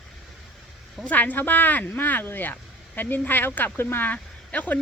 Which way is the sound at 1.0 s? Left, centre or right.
Left.